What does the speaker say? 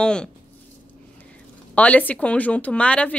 Olha esse conjunto maravilhoso.